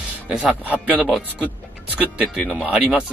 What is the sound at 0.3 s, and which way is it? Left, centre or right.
Speech, centre.